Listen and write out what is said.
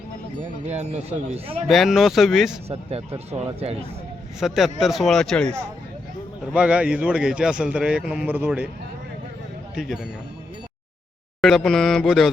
9226. 9226. 771640. 771640. तर बघा, ही जोड घ्यायची असेल तर एक नंबर जोड आहे. ठीक आहे, धन्यवाद. आपण बोध्या.